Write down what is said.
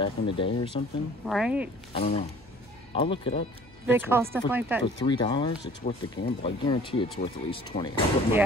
Back in the day or something. Right? I don't know. I'll look it up. They call stuff like that. For $3, it's worth the gamble. I guarantee it's worth at least 20.